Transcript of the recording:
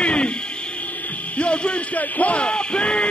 Yo, Dreamscape, quiet.